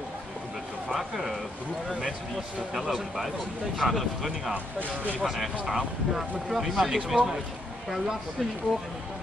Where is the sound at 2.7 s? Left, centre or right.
Centre.